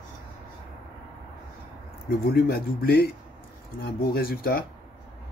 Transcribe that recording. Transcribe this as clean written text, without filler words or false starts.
Le volume a doublé, on a un beau résultat.